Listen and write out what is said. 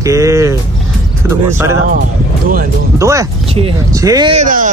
के तो बहुत सारे दांत। दो है, दो है, छह है, छह दांत।